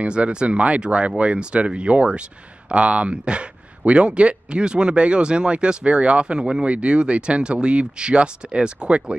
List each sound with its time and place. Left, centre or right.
0.0 s speech: right